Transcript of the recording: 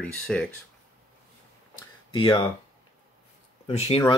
36. The machine runs.